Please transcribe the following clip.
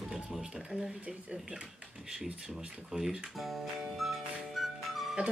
Teraz możesz tak. No widzę, widzę. Dobrze. Shift trzymasz, tak chodzisz. A to